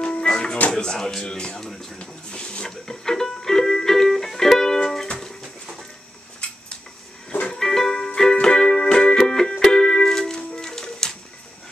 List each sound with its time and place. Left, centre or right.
0.0 s music: left
0.7 s speech: centre
0.9 s speech: centre
1.2 s speech: left
1.6 s speech: centre
2.0 s a sound: left
2.9 s music: centre
6.4 s dishes: left
7.5 s music: centre